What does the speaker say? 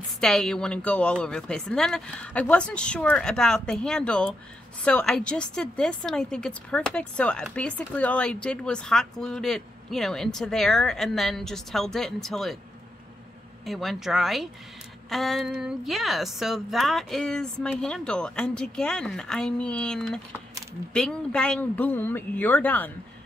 Stay, it wouldn't go all over the place. And then I wasn't sure about the handle, so I just did this, and I think it's perfect. So basically all I did was hot glued it, you know, into there, and then just held it until it went dry. And yeah, so that is my handle. And again, I mean, bing, bang, boom, you're done.